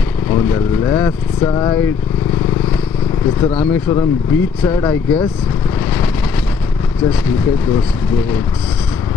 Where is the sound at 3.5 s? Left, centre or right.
Centre.